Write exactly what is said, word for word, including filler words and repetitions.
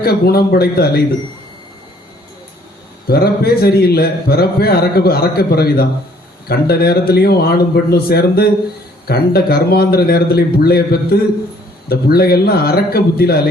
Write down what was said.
குணம் படைத்து அலையுது. பிறப்பே சரியில்லை, பிறப்பே அரக்க அரக்க பிறவிதான். கண்ட நேரத்திலையும் ஆணும் பெண்ணும் சேர்ந்து கண்ட கர்மாந்திர நேரத்திலையும் பிள்ளைய பெத்து இந்த பிள்ளைகள்லாம் அரக்க புத்தியில அலை.